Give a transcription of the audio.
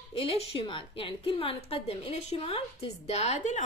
إلى الشمال، يعني كل ما نتقدم إلى الشمال تزداد.